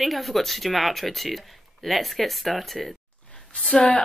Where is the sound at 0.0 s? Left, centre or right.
Centre.